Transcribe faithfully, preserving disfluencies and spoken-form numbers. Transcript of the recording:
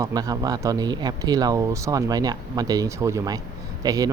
อกนะครับ ว่าตอนนี้แอปที่เราซ่อนไว้เนี่ยมันจะยังโชว์อยู่ไหม จะเห็น